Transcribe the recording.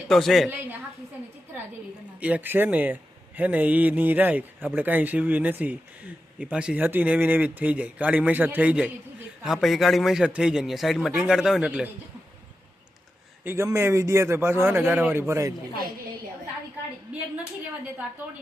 તો છે. લઈને હાખી છે ને ચિત્રા જેવી કરી નાખી. એક છે ને, હે ને, એ ની રાખ, આપણે કાંઈ સીવવી નથી. એ પાછી હતી ને એવી ને એવી જ થઈ જાય, કાળી મૈસા જ થઈ જાય. હા, પછી કાળી મૈસા જ થઈ જાય ને સાઈડમાં ટીંગાડતા હોય ને એટલે એ ગમે એવી દે તો પાછું હે ને ગારાવાળી ભરાઈ જ જાય. આવી કાળી બેગ નથી લેવા દેતો, આ તોડી.